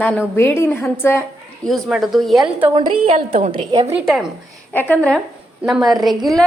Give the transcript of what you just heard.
ನಾನು ಬೀಡಿನ ಹಂಚ ಯೂಸ್ ಮಾಡೋದು. ಎಲ್ಲಿ ತೊಗೊಂಡ್ರಿ, ಎಲ್ಲಿ ತೊಗೊಂಡ್ರಿ, ಎವ್ರಿ ಟೈಮ್. ಯಾಕಂದ್ರೆ ನಮ್ಮ ರೆಗ್ಯುಲರ್.